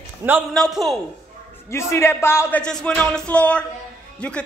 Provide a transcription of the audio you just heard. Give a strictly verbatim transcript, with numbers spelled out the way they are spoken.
No, no pool. You see that ball that just went on the floor? You could.